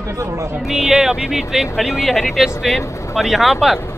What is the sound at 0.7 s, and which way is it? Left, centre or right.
Speech, centre.